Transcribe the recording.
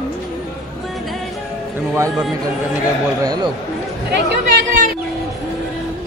Mobile भरने करने के बोल रहे हैं लोग। अरे क्यों फेंक रहे हैं?